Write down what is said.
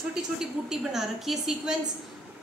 छोटी छोटी बूटी बना रखी है, सीक्वेंस।